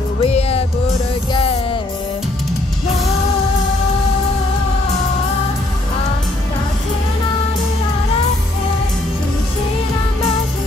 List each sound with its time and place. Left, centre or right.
0.2 s music: left